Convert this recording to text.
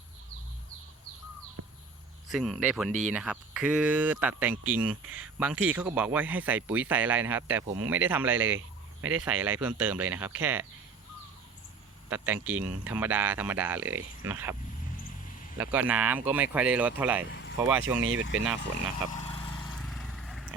ซึ่งได้ผลดีนะครับ คือตัดแต่งกิ่งบางที่เขาก็บอกว่าให้ใส่ปุ๋ยใส่อะไรนะครับ แต่ผมไม่ได้ทำอะไรเลย ไม่ได้ใส่อะไรเพิ่มเติมเลยนะครับ แค่ ตัดแต่งกิ่งธรรมดาธรรมดาเลยนะครับ แล้วก็น้ำก็ไม่ค่อยได้ลดเท่าไหร่ เพราะว่าช่วงนี้เป็นหน้าฝนนะครับ